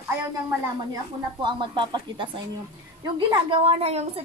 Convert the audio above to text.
Ayaw niyang malaman niyo. Ako na po ang magpapakita sa inyo. Yung ginagawa na yung sa